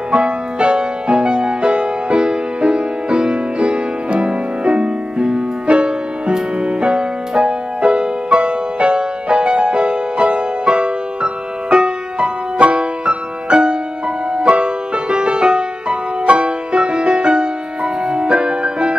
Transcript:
(no speech)